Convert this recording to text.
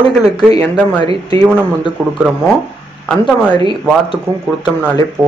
கோழிகளுக்கு எந்த மாதிரி தீவனம் வந்து கொடுக்குறோமோ அந்த மாதிரி வாத்துக்கும் கொடுத்தோம்னாலே.